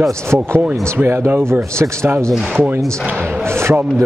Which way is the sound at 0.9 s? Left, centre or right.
Right.